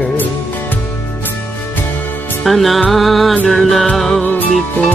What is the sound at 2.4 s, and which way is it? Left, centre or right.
Music, centre.